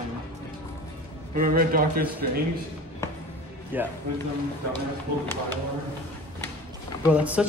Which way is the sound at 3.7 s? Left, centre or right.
Centre.